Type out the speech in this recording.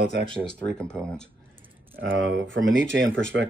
It actually has three components. From a Nietzschean perspective,